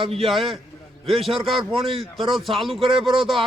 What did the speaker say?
આવી ગયા હે. જે સરકાર પાણી તરત ચાલુ કરે પરો તો.